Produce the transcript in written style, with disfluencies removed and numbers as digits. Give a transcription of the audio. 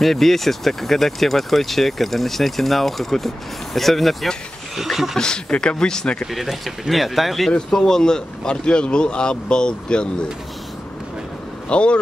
Меня бесит, так, когда к тебе подходит человек, когда начинает тебе на ухо какую-то... Особенно, как обычно. Передача, нет, там... Арестован портрет был обалденный. А он